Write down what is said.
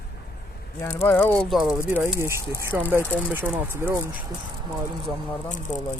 Yani bayağı oldu alalı. Bir ayı geçti. Şu an belki 15-16 lira olmuştur. Malum zamlardan dolayı.